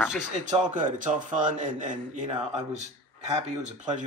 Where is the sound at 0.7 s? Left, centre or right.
Right.